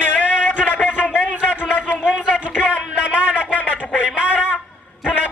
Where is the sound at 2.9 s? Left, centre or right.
Right.